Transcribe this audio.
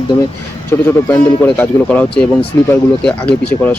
মাধ্যমে ছোট ছোট প্যান্ডেল করে কাজগুলো করা হচ্ছে এবং স্লিপারগুলোকে আগে পিছিয়ে করার।